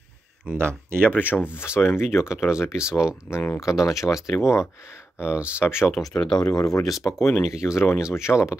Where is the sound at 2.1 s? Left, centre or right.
Left.